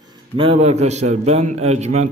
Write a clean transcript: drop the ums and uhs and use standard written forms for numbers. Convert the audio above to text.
Merhaba arkadaşlar, ben Ercüment.